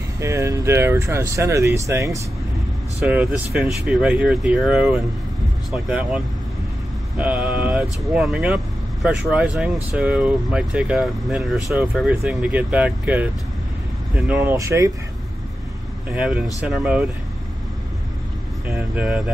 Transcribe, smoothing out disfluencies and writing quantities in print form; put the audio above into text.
And we're trying to center these things. So this fin should be right here at the arrow, and just like that one. It's warming up, pressurizing, so it might take a minute or so for everything to get back in normal shape. I have it in center mode, and that.